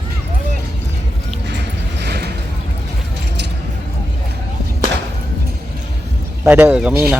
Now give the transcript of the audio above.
ไรเดอร์ก็มีนะ